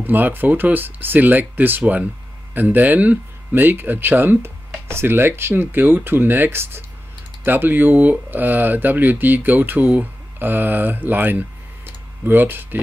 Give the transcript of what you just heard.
Mark Photos, select this one, and then make a jump selection, go to next WD go to line word.